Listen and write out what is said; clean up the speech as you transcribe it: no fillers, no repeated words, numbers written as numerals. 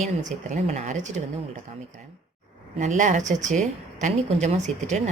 நம்ம சேர்த்துடலாம். இப்போ நான் அரைச்சிட்டு வந்து உங்கள்கிட்ட காமிக்கிறேன். நல்லா அரைச்சாச்சு. தண்ணி கொஞ்சமாக சேர்த்துட்டு.